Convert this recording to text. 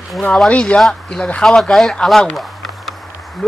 Una varilla y la dejaba caer al agua.